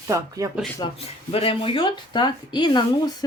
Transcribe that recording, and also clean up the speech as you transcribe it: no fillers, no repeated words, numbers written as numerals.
Так, я прийшла. Беремо йод, так, і наносимо.